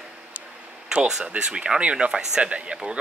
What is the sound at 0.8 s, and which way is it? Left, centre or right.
Speech, centre.